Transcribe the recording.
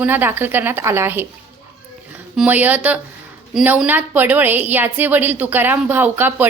गुन्हा दाखल करण्यात आला आहे. मयत नवनाथ पडवळे याचे वडील तुकाराम भाऊका.